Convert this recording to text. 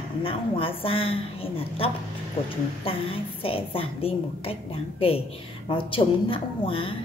Lão hóa da hay là tóc của chúng ta sẽ giảm đi một cách đáng kể. Nó chống lão hóa.